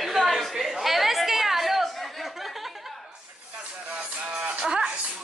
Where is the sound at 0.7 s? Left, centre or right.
Centre.